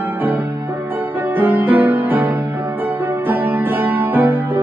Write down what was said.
(no speech)